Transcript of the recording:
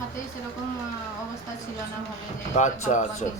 হাতেই সেরকম অবস্থা ছিল না ভালো যে আচ্ছা।